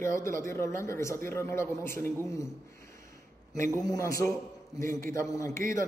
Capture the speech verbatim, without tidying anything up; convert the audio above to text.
Creador de la Tierra Blanca, que esa tierra no la conoce ningún, ningún munanzó, ni en Quitamunanquita.